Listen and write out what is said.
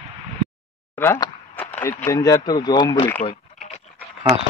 এই ডেঞ্জাৰটোক জম বুলি কয়।